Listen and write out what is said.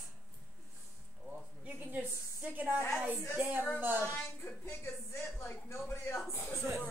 You can just stick it on That my damn sister of mine could pick a zit like nobody else in the world.